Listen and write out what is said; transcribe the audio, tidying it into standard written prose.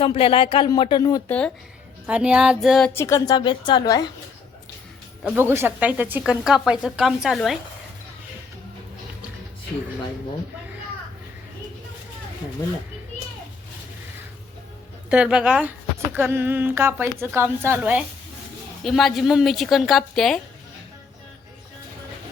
संपलेला आहे. काल मटण होतं आणि आज चिकनचा बेत चालू आहे. तर बघू शकता, इथं चिकन कापायचं काम चालू आहे. She's my mom. म्हणा. तर बघा, चिकन कापायचं काम चालू आहे. ही माझी मम्मी चिकन कापते आहे.